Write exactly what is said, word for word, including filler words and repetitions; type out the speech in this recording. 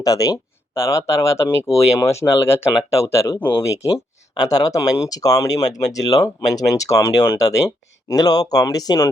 ఉంటుంది. తర్వాత తర్వాత మీకు ఎమోషనల్గా కనెక్ట్ అవుతారు మూవీకి. ఆ తర్వాత మంచి కామెడీ, మధ్య మధ్యలో మంచి మంచి కామెడీ ఉంటుంది. ఇందులో కామెడీ సీన్.